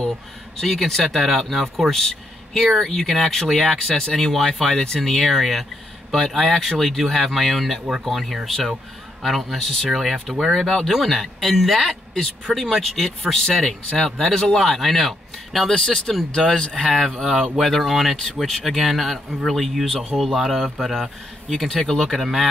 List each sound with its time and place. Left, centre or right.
0.6 s speech: centre
12.4 s speech: centre
13.4 s speech: centre
14.6 s speech: centre
17.2 s speech: centre
21.5 s speech: centre